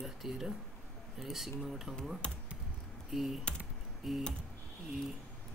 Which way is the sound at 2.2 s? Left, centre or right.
Centre.